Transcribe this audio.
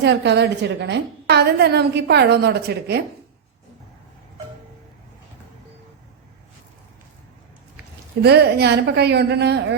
ചേർക്കാതെ അടിച്ചെടുക്കണേ. ആദ്യം തന്നെ നമുക്ക് ഈ പഴം ഒന്ന് ഉടച്ചെടുക്കേ. ഇത് ഞാനിപ്പോൾ കൈ കൊണ്ടാണ്.